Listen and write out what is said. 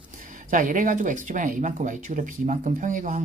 자, 얘를 가지고 X축 방향 A만큼 Y축으로 B만큼 평행이동한.